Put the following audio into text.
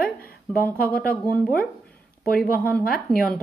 বংশগত গুণবোৰ পৰিবহণ হোৱাত নিয়ন্ত্ৰণ।